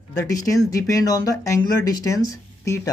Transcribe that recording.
The distance depend on the angular distance theta.